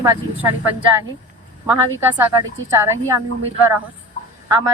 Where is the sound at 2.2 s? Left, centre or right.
Centre.